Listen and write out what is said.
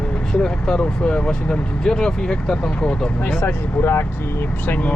7 hektarów właśnie tam gdzie dzierżaw i hektar tam koło domu, nie? No i sadzić buraki, pszenicę.